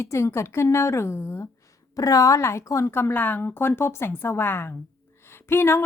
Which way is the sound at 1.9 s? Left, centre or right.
Left.